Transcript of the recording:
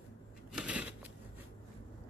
(no speech)